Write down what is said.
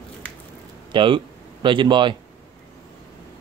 Chữ Raging Boy.